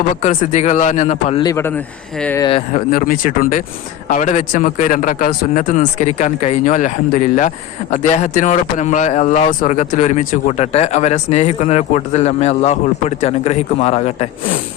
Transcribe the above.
അബൂബക്കർ സിദ്ദീഖ് റളിയല്ലാഹു എന്ന പള്ളി ഇവിടെ നിർമ്മിച്ചിട്ടുണ്ട്. അവിടെ വെച്ച് നമുക്ക് രണ്ടറക്കാൽ സുന്നത്ത് നിസ്കരിക്കാൻ കഴിഞ്ഞു. അൽഹംദുലില്ലാ. അദ്ദേഹത്തിനോടൊപ്പം നമ്മളെ അള്ളാഹു സ്വർഗത്തിൽ ഒരുമിച്ച് കൂട്ടട്ടെ. അവരെ സ്നേഹിക്കുന്നവരുടെ കൂട്ടത്തിൽ നമ്മെ അള്ളാഹു ഉൾപ്പെടുത്തി അനുഗ്രഹിക്കുമാറാകട്ടെ.